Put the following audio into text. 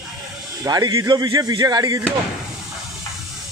गाड़ी खींच लो पीछे, पीछे गाड़ी खींच लो।